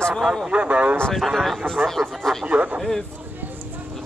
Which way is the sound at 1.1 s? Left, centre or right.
Centre.